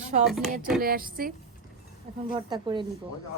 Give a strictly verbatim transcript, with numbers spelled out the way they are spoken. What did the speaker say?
সব নিয়ে চলে আসছি, এখন ভর্তা করে নিব।